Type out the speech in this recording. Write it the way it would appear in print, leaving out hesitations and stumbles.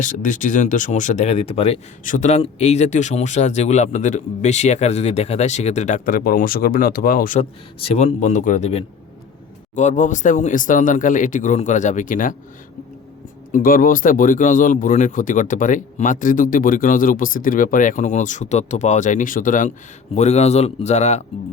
দৃষ্টিজনিত সমস্যা দেখা দিতে পারে। সুতরাং এই জাতীয় সমস্যা যেগুলো আপনাদের বেশি আকারে যদি দেখা দেয়, সেক্ষেত্রে ডাক্তারের পরামর্শ করবেন অথবা ঔষধ সেবন বন্ধ করে দেবেন। গর্ভাবস্থা এবং স্তন্যদানকালে এটি গ্রহণ করা যাবে কিনা? গর্ভাবস্থায় ভরিকোনাজল ভ্রূণের ক্ষতি করতে পারে। মাতৃদুগ্ধে ভরিকোনাজল উপস্থিতির ব্যাপারে এখনও কোনো সুতথ্য পাওয়া যায়নি। সুতরাং ভরিকোনাজল যারা